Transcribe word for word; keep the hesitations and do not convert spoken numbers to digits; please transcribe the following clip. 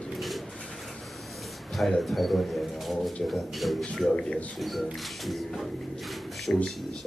拍了太多年，然后觉得很累，需要一点时间去休息一下。